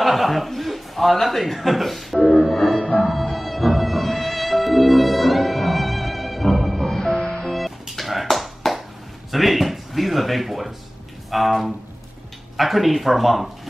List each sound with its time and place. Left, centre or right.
0.0 s speech: centre
2.1 s music: left
3.0 s music: centre
7.2 s music: left
8.0 s a sound: centre
12.5 s speech: centre